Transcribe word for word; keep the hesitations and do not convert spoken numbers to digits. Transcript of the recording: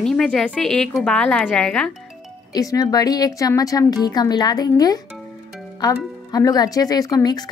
पानी में जैसे एक उबाल आ जाएगा, इसमें बड़ी एक चम्मच हम घी का मिला देंगे। अब हम लोग अच्छे से इसको मिक्स।